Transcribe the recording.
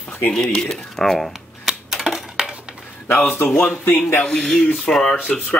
Fucking idiot. Oh well. That was the one thing that we used for our subscribers.